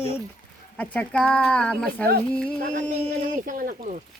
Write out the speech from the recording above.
At saka masawi. Isang anak mo.